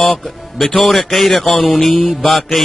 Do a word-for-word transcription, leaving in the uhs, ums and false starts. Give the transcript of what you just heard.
به طور غیر قانونی و غیر.